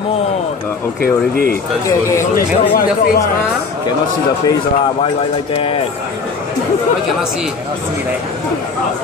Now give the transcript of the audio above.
Okay already. Okay. Cannot see the face, ma. Cannot see the face lah. Why like that? Why cannot see? Cannot see leh.